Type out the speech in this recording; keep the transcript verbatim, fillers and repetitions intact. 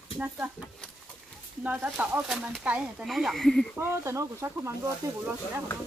Nó sao? Nó đã tạo cái mình cái này, nó nhở. Ô, tao nó cũng sắp không mang đồ thì cũng lo sẽ.